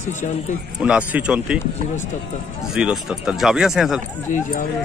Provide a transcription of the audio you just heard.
79 34 077। 077। झाविया से हैं सर? जी, झाविया।